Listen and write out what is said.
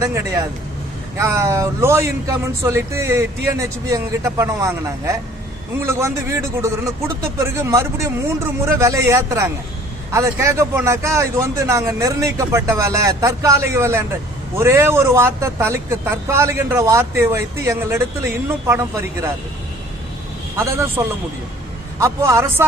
இடம் கிடையாது. லோ இன்கம்னு சொல்லிட்டு டிஎன்ஹெச்பி எங்ககிட்ட பணம் வாங்கினாங்க. உங்களுக்கு வந்து வீடு கொடுக்குறேன்னு கொடுத்த பிறகு மறுபடியும் 3 முறை விலை ஏத்துறாங்க. அதை கேட்க போனாக்கா இது வந்து நாங்க நிர்ணயிக்கப்பட்ட விலை, தற்காலிக விலை என்ற ஒரே ஒரு வார்த்தை, தற்காலிக என்ற வார்த்தையை வைத்து எங்களிடத்துல இன்னும் பணம் பறிக்கிறார்கள். அதை தான் சொல்ல முடியும். அப்போ அரசாங்க.